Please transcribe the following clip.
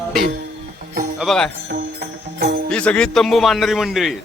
हे बघा, ही सगळी तंबू मारणारी मंडळी.